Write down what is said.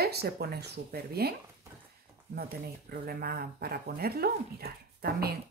Se pone súper bien, no tenéis problema para ponerlo. Mirad, también.